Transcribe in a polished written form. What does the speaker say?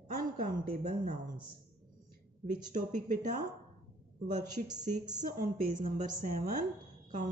Uncountable nouns. Which topic beta? Worksheet 6 on page number 7.